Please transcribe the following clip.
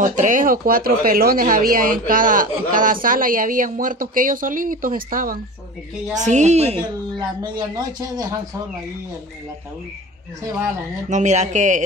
Tres o cuatro pelones había en cada sala y habían muertos que ellos solitos estaban. Es que ya sí. Después de la medianoche dejan solo ahí el ataúd. Se va la gente. No, mira que